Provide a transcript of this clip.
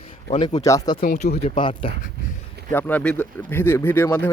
অনেক উঁচু, আস্তে আস্তে উঁচু হয়েছে পাহাড়টা। কি আপনারা ভিডিওর মাধ্যমে।